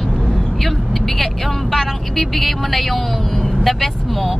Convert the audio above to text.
Yung parang ibibigay mo na yung the best mo.